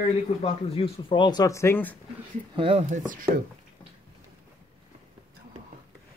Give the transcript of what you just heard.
Liquid bottle is useful for all sorts of things. Well, it's true.